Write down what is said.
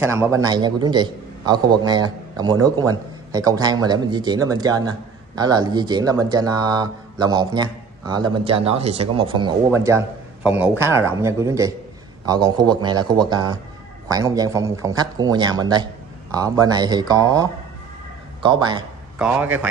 Sẽ nằm ở bên này nha cô chú anh chị. Ở khu vực này đồng hồ nước của mình thì cầu thang mà để mình di chuyển lên bên trên nè, đó là di chuyển lên bên trên lầu 1 nha. Ở lên bên trên đó thì sẽ có một phòng ngủ ở bên trên, phòng ngủ khá là rộng nha cô chú anh chị. Còn khu vực này là khu vực khoảng không gian phòng khách của ngôi nhà mình đây. Ở bên này thì có bàn, có cái khoảng.